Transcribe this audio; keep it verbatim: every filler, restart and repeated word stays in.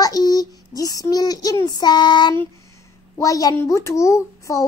جسم الإنسان وينبت.